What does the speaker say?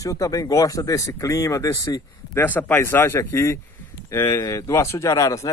O senhor também gosta desse clima, dessa paisagem aqui do Açude Araras, né,